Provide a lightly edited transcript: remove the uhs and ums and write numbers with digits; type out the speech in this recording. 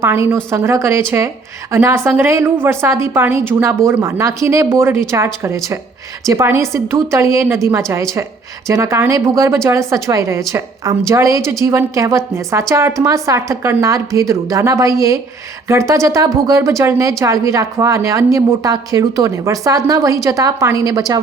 પાણીનો સંગ્રહ કરે છે અને આ સંગ્રહેલું વરસાદી પાણી જૂના બોરમાં નાખીને બોર રિચાર્જ કરે છે, જે પાણી સીધું તળિયે નદીમાં જાય છે, જેના કારણે ભૂગર્ભ જળ સચવાઈ રહે છે. આમ જળ એ જ જીવન કહેવતને સાચા અર્થમાં સાર્થક કરનાર ભેદરુ દાનાભાઈએ ઘટતા જતા ભૂગર્ભ જળને જાળવી રાખવા અને અન્ય મોટા ખેડૂતોને વરસાદના વહી જતા પાણીને બચાવવા.